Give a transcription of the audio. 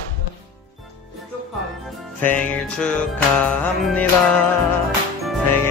생일 축하합니다. 생일.